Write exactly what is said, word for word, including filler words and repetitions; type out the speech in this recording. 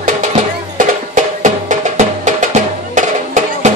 (no speech)